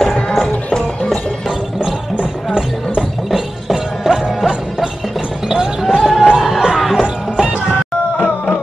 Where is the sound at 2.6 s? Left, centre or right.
Centre.